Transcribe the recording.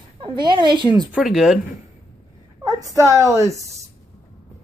The animation's pretty good. Art style is...